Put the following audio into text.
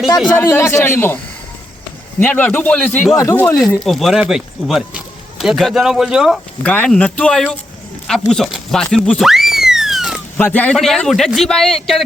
અંતાક્ષરીમાં. ને દોઢું બોલી છે. દોઢું બોલી છે. ઉભો રે ભાઈ, ઉભો રે. એક જ જણો બોલજો. ગાયન નતું આવ્યું? આ પૂછો, ભાતીને પૂછો. ભાતી આવ્યું? પણ યાર મોઢે જ જીભ આઈ કે.